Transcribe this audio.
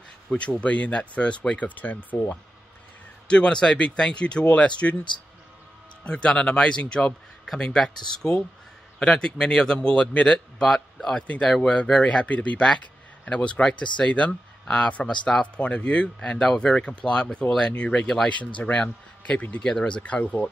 which will be in that first week of term 4. Do want to say a big thank you to all our students who've done an amazing job coming back to school. I don't think many of them will admit it, but I think they were very happy to be back, and it was great to see them from a staff point of view, and they were very compliant with all our new regulations around keeping together as a cohort.